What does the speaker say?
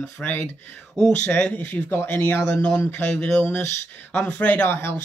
Afraid. Also, if you've got any other non-COVID illness, I'm afraid our health